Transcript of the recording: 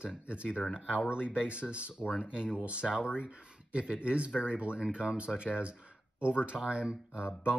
It's either an hourly basis or an annual salary. If it is variable income, such as overtime, bonus,